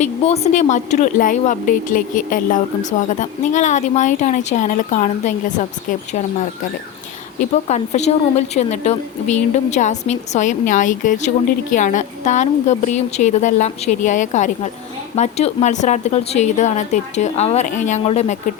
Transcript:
Big ബോസിന്റെ മറ്റൊരു live അപ്ഡേറ്റിലേക്ക് എല്ലാവർക്കും സ്വാഗതം. നിങ്ങൾ ആദ്യമായിട്ടാണ് ചാനൽ കാണുന്നതെങ്കിൽ സബ്സ്ക്രൈബ് ചെയ്യാൻ മറക്കല്ലേ. ഇപ്പോൾ കൺഫെഷൻ റൂമിൽ ചെന്നിട്ടും വീണ്ടും ജാസ്മിൻ സ്വയം ന്യായീകരിച്ചു കൊണ്ടിരിക്കുകയാണ്. താനും ഗബ്രിയും ചെയ്തതെല്ലാം ശരിയായ കാര്യങ്ങൾ, മറ്റു മത്സരാർത്ഥികൾ ചെയ്തതാണ് തെറ്റ്, അവർ ഞങ്ങളുടെ മെക്കിട്ട്.